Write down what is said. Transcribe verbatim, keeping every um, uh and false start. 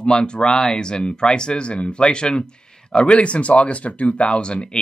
Month rise in prices and inflation, uh, really since August of two thousand eight.